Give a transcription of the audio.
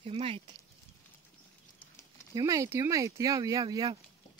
You might. You might, you might. Яв, яв, яв.